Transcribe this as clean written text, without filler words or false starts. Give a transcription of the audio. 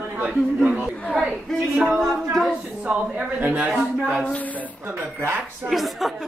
Like run off. Right. So this should solve everything. And that's on the back side.